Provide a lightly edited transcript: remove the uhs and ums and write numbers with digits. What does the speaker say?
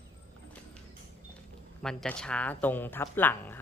มันจะช้าตรงทับหลัง